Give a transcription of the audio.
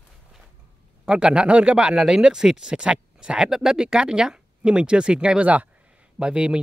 Còn cẩn thận hơn các bạn là lấy nước xịt sạch sạch, xả hết đất đất đi cát đi nhá. Nhưng mình chưa xịt ngay bây giờ, bởi vì mình.